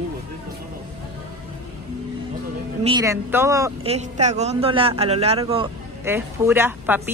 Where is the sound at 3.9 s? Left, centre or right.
Right.